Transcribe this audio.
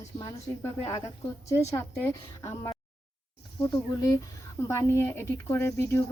মানসিকভাবে আঘাত করছে, সাথে আমার ফটোগুলি বানিয়ে এডিট করে ভিডিও।